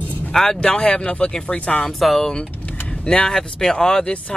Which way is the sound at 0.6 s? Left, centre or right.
Left.